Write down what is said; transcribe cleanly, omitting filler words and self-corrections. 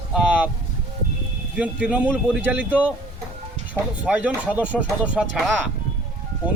তৃণমূল পরিচালিত 6 জন সদস্য সদস্য ছাড়া।